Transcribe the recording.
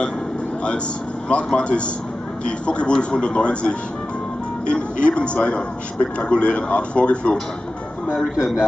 Als Mark Mattis die Focke-Wulf 190 in eben seiner spektakulären Art vorgeflogen hat. America.